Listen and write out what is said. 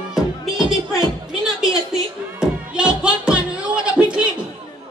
Me different, me not basic. Yo, gunman, load up a clip.